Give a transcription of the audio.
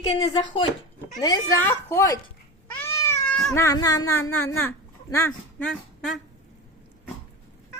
Тільки не заходь, не заходь. На, на, на, на, на, на, на, на.